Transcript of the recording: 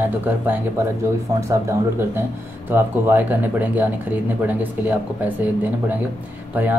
तो कर पाएंगे, पर जो भी फ़ॉन्ट्स आप डाउनलोड करते हैं तो आपको बाय करने पड़ेंगे, यानी ख़रीदने पड़ेंगे, इसके लिए आपको पैसे देने पड़ेंगे। पर यहाँ।